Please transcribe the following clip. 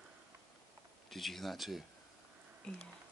Did you hear that too? Yeah.